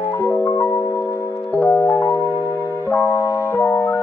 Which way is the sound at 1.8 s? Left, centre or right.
Left.